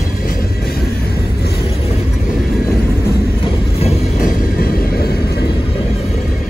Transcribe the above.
(no speech)